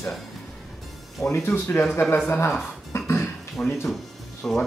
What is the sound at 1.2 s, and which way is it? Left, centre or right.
Speech, left.